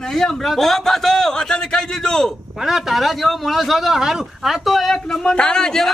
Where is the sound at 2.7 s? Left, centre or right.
Centre.